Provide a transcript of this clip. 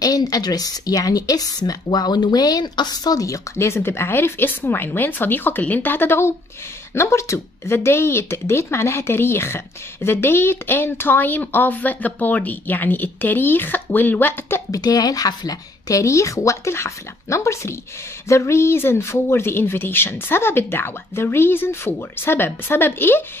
And address يعني اسم وعنوان الصديق، لازم تبقى عارف اسم وعنوان صديقك اللي انت هتدعوه. Number 2، the date. Date معناها تاريخ. The date and time of the party يعني التاريخ والوقت بتاع الحفلة، تاريخ وقت الحفلة. Number 3، the reason for the invitation، سبب الدعوة. The reason for، سبب، سبب إيه؟